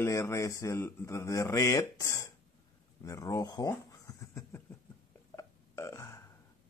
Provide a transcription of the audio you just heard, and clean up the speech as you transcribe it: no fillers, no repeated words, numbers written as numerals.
R es el de red, de rojo.